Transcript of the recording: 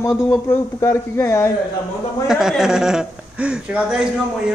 Manda uma pro cara que ganhar, hein? É, já manda amanhã mesmo, hein? Chegar a 10 mil amanhã.